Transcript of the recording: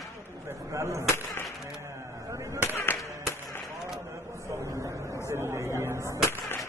Kvelden med bra løp som vil gi en.